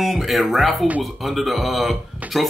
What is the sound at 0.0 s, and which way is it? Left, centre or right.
Speech, centre.